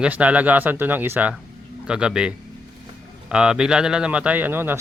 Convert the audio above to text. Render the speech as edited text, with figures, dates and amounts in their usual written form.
Guys, nalagasan to ng isa kagabi. Bigla na lang namatay, ano,